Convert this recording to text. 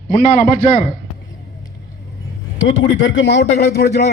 முன்னாள் அமைச்சர், தூத்துக்குடி தெற்கு மாவட்ட கழகத்தினுடைய செயலாளர்.